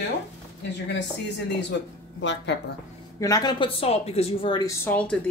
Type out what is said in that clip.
Is you're going to season these with black pepper. You're not going to put salt because you've already salted the